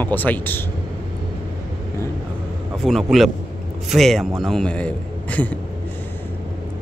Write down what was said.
Kwa site. Alafu unakula fare mwanaume wewe.